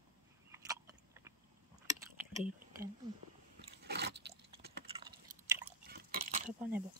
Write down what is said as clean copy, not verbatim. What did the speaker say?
근데 이럴 때는 저번에